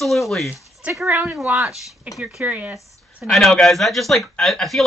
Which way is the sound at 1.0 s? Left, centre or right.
Right.